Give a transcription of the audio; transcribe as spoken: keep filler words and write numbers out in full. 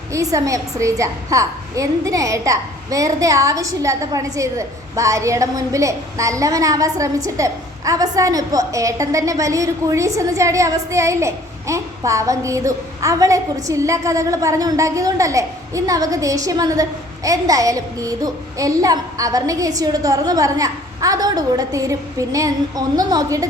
ഈ സമയം ശ്രീജ, ഹാ എന്തിനാ ഏട്ടാ വെറുതെ ആവശ്യമില്ലാത്ത പണി ചെയ്തത്? ഭാര്യയുടെ മുൻപിൽ നല്ലവനാവാൻ ശ്രമിച്ചിട്ട് അവസാനം ഇപ്പോൾ ഏട്ടൻ തന്നെ വലിയൊരു കുഴി ചെന്ന് ചാടിയ അവസ്ഥയായില്ലേ? ഏ പാവം ഗീതു, അവളെക്കുറിച്ച് എല്ലാ കഥകൾ പറഞ്ഞുണ്ടാക്കിയതുകൊണ്ടല്ലേ ഇന്ന് അവൾക്ക് ദേഷ്യം വന്നത്. എന്തായാലും ഗീതു എല്ലാം അപർണിക ചേച്ചിയോട് തുറന്നു പറഞ്ഞ അതോടുകൂടെ തീരും. പിന്നെ ഒന്നും നോക്കിയിട്ട്.